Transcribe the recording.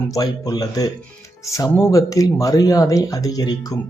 வாய்ப்புள்ளது. சமூகத்தில் மரியாதை அதிகரிக்கும்.